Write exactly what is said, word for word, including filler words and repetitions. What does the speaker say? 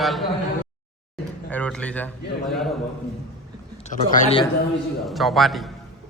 એ રોટલી છે, ચલો ખાઈ લઈએ. ચોપાટી.